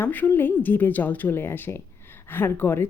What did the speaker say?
নাম শুনলেই জিভে জল চলে আসে। আর ঘরে।